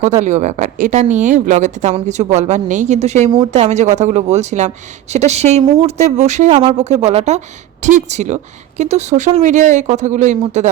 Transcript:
কাকতালীয় ব্যাপার, এটা নিয়ে ব্লগেতে তেমন কিছু বলবার নেই। কিন্তু সেই মুহূর্তে আমি যে কথাগুলো বলছিলাম সেটা সেই মুহূর্তে বসে আমার পক্ষে বলাটা ঠিক ছিল, কিন্তু সোশ্যাল মিডিয়ায় এই কথাগুলো এই মুহূর্তে।